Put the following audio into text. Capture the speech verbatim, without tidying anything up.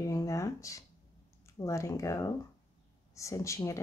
Doing that, letting go, cinching it.